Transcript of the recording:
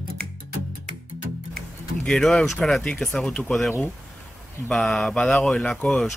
Geroa Euskaratik ezagutuko dugu, badagoelako.